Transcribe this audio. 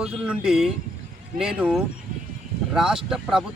రోజుల నుండి నేను రాష్ట్ర ప్రభుత్వ.